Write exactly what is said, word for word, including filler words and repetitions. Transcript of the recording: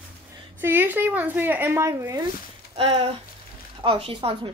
So usually once we are in my room, uh, oh, she's found some.